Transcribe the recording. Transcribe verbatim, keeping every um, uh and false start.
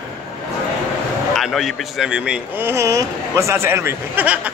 I know you bitches envy me. Mm-hmm. What's not to envy?